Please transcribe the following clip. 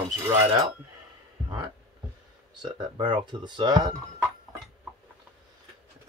Comes right out. All right, set that barrel to the side.